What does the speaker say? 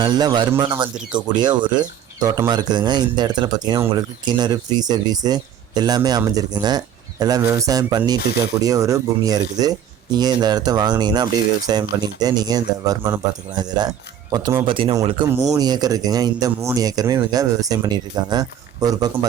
நல்ல வருமானம் வந்திருக்கக்கூடிய ஒரு தோட்டமாக இருக்குதுங்க. இந்த இடத்துல பார்த்தீங்கன்னா உங்களுக்கு கிணறு, ஃப்ரீ சர்வீஸு எல்லாமே அமைஞ்சிருக்குங்க. எல்லாம் விவசாயம் பண்ணிகிட்டு இருக்கக்கூடிய ஒரு பூமியாக இருக்குது. நீங்கள் இந்த இடத்த வாங்கினீங்கன்னா அப்படியே விவசாயம் பண்ணிக்கிட்டே நீங்கள் இந்த வருமானம் பார்த்துக்கலாம். இதில் மொத்தமாக பார்த்தீங்கன்னா உங்களுக்கு 3 ஏக்கர் இருக்குங்க. இந்த 3 ஏக்கருமே இவங்க விவசாயம் பண்ணிகிட்டு இருக்காங்க. ஒரு பக்கம்.